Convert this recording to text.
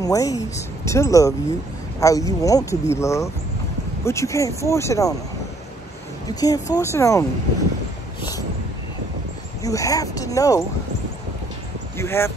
Ways to love you how you want to be loved, but you can't force it on them. You can't force it on them. You have to know. You have